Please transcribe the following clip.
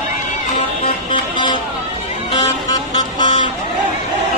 (no speech)